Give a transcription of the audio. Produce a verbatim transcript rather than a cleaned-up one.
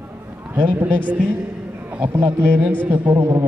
Help desk थी अपना clearance paper.